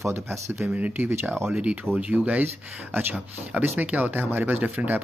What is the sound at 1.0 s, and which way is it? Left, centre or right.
Speech, right.